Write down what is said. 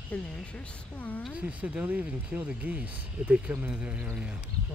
And there's your swan. She said they'll even kill the geese if they come into their area.